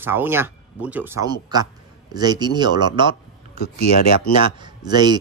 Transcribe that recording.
6 nha, 4,6 triệu một cặp. Dây tín hiệu lọt đót cực kỳ đẹp nha. Dây.